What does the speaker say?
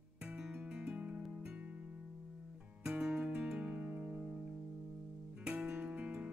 (no speech)